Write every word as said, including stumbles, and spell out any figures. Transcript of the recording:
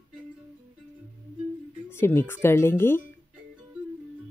इसे मिक्स कर लेंगे।